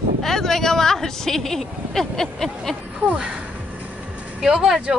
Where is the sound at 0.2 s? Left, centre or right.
Centre.